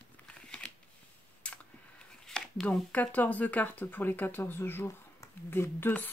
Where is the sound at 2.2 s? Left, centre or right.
Centre.